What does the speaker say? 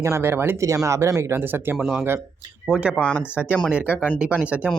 நான் வேறு வழி தெரியாமல் அபிராமி கிட்ட வந்து சத்தியம் பண்ணுவாங்க. ஓகேப்பா ஆனந்த், சத்தியம் பண்ணியிருக்க, கண்டிப்பாக நீ சத்தியம்.